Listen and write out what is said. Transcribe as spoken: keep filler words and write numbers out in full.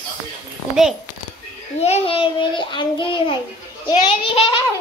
देख, ये है मेरी अंगुली भाई, ये मेरी है।